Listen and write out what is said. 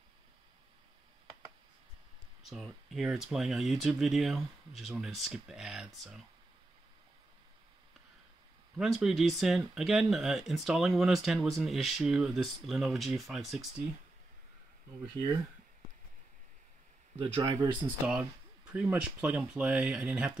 So here it's playing a YouTube video. I just wanted to skip the ad, so. Runs pretty decent. Again, installing Windows 10 was an issue. This Lenovo G560 over here. The drivers installed pretty much plug and play. I didn't have to